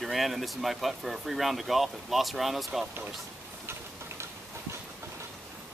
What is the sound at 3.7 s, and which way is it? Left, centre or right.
Tick-tock, right.